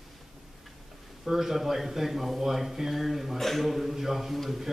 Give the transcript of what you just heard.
First, I'd like to thank my wife, Karen, and my children, Joshua and